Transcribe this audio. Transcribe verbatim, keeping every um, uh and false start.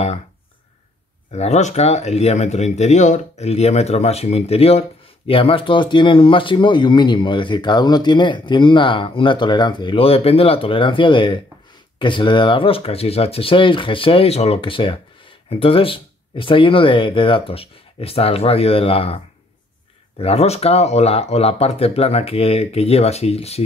De la rosca, el diámetro interior, el diámetro máximo interior, y además todos tienen un máximo y un mínimo, es decir, cada uno tiene, tiene una, una tolerancia, y luego depende de la tolerancia de que se le dé a la rosca, si es H seis, G seis o lo que sea. Entonces está lleno de, de datos. Está el radio de la, de la rosca o la, o la parte plana que, que lleva si, si